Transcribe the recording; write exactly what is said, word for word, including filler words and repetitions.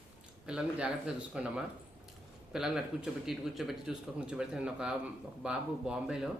పిల్లల్ని జాగ్రత్తగా చూసుకోండి అమ్మా. పిల్లల్ని అటు కూర్చోబెట్టి ఇటు కూర్చోబెట్టి చూసుకోకుండా కూర్చోబెడితే, నేను ఒక ఒక బాబు బాంబేలో.